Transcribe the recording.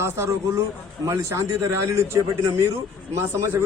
రాస్తారోకులు మళ్ళీ శాంతియుత ర్యాలీలు చేపట్టిన మీరు మా సమస్య.